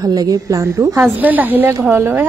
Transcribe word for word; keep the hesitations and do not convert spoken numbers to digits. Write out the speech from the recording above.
ভাল লাগে প্লানটো। হাজবেণ্ড আহিলে ঘৰলৈ।